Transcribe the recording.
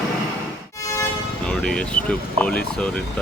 ನೋಡಿ, ಎಷ್ಟು ಪೊಲೀಸವರು ಇರ್ತಾರೆ.